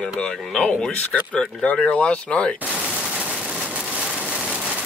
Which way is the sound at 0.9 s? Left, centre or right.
Left.